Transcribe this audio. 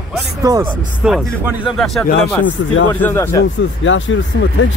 Ustoz, ustoz. Telefoningiz ham dahshat, bilaman. Yaxshimisiz? Telefoningiz ham dahshat. Yaxshimisiz? Yaxshi yuribsizmi? Tinch.